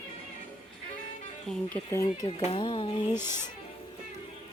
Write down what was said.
Thank you, thank you, guys.